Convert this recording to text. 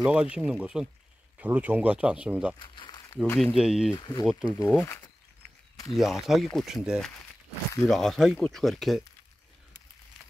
눌러가지고 심는 것은 별로 좋은 것 같지 않습니다. 여기 이제 이것들도 이 아사기 고추인데, 이 아사기 고추가 이렇게.